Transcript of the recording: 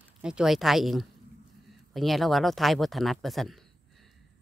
นายจอยถ่ายเอง พ่อใหญ่ลาวว่าลาวถ่ายบ่ถนัดว่าซั่น